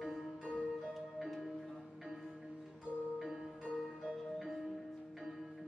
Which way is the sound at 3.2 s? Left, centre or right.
Centre.